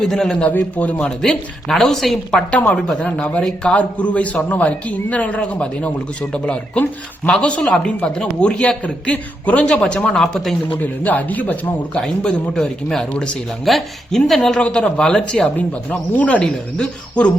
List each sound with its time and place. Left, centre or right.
0.0 s a woman's voice: centre
0.4 s speech: left
1.2 s a woman's voice: centre
2.5 s speech: left
2.7 s a woman's voice: centre
3.2 s speech: left
10.1 s a woman's voice: centre
10.8 s speech: left
11.9 s a woman's voice: centre
14.5 s a woman's voice: centre
15.5 s speech: left
16.4 s speech: centre